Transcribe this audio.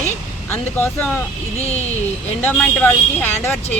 అందుకోసం ఇది ఎండోమెంట్ వాళ్ళకి హ్యాండ్ ఓవర్.